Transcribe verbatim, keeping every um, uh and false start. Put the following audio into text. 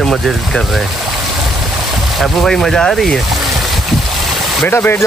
मजे कर रहे हैं। अबू भाई मज़ा आ रही है बेटा, बैठ।